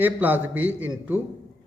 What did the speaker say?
A plus B into.